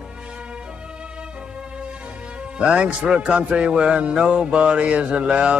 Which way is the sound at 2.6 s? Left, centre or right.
Right.